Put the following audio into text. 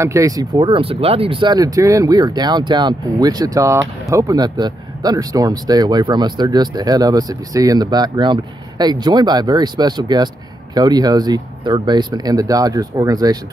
I'm Casey Porter. I'm so glad that you decided to tune in. We are downtown Wichita, hoping that the thunderstorms stay away from us. They're just ahead of us, if you see in the background. But hey, joined by a very special guest, Kody Hoese, third baseman in the Dodgers organization.